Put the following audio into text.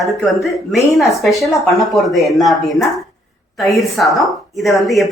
அதுக்கு வந்து மெயினாக ஸ்பெஷலாக பண்ண போகிறது என்ன அப்படின்னா தயிர் சாதம். இதை வந்து